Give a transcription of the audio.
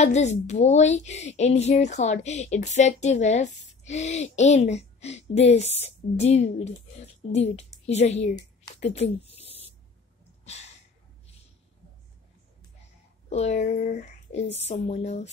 Have this boy in here called Infective F in this dude. Dude, he's right here. Good thing. Where is someone else?